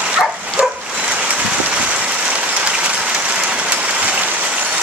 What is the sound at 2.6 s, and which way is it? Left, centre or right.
Applause, right.